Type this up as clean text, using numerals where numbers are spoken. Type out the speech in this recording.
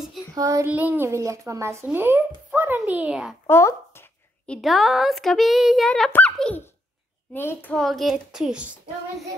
Har länge velat vara med så nu får han det. Och idag ska vi göra party! Nej, Tage, tyst.